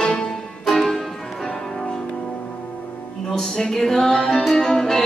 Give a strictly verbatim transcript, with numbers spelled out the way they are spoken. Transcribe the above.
No sé qué daño.